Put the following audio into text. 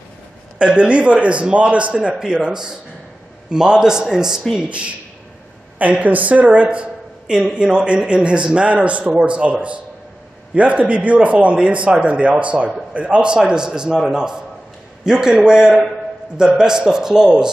A believer is modest in appearance, modest in speech, and considerate in his manners towards others. You have to be beautiful on the inside and the outside. Outside is not enough. You can wear the best of clothes.